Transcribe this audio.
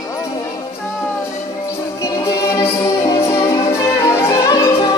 (no speech)